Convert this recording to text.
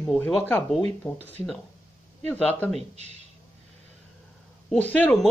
Morreu, acabou e ponto final. Exatamente. O ser humano.